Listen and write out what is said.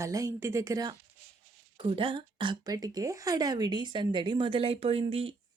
వాళ్ళ ఇంటి దగ్గర కూడా అప్పటికే హడావిడి సందడి మొదలైపోయింది.